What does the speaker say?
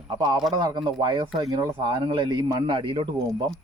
അപ്പോൾ അവിടെ നടക്കുന്ന വൈറസ് ഇങ്ങനെയുള്ള സാധനങ്ങളെല്ലാം ഈ മണ്ണ് അടിയിലോട്ട് പോകുമ്പം.